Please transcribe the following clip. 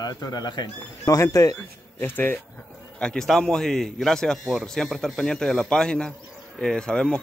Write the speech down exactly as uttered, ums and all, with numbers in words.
A toda la gente. No, gente, este, aquí estamos y gracias por siempre estar pendiente de la página. Eh, sabemos.